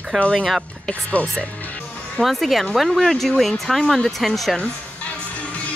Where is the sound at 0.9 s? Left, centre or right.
Left.